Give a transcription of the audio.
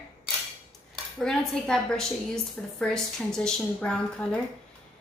We're gonna take that brush I used for the first transition brown color.